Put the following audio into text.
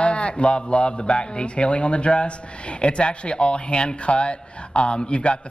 Love, love the back detailing on the dress. It's actually all hand cut. You've got the